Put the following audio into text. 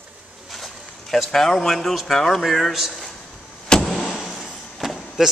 Has power windows, power mirrors. This